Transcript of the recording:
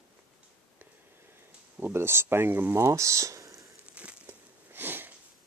A little bit of Sphagnum moss.